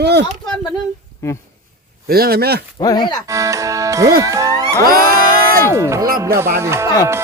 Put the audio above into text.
เอาทวนมาหนึ่ง เป็นยังไงแม่ ไหนล่ะ เฮ้ยว้ายหมอลำแล้วบาดนี้ อ้าว